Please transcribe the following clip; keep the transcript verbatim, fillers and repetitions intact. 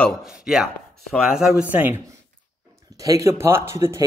Oh, yeah. So as I was saying, take your pot to the table.